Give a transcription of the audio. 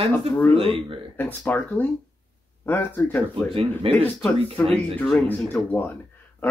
A brew flavor. And sparkling? That's three kinds of flavor. Ginger. Maybe they just put three drinks into one.